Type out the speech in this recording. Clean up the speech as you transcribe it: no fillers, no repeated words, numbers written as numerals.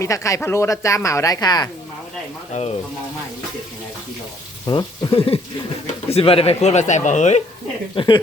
มีทั้งไข่พะโล้นะจ้า เหมาได้ค่ะ เหมาได้ เหมาได้ เออ เขาเหมามาอยู่ 7 กิโล ฮะ สิบ่ได้ไปพูดมาใส่บ่เฮ้ย